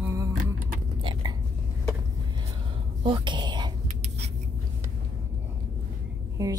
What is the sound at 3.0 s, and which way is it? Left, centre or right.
Whispering, centre.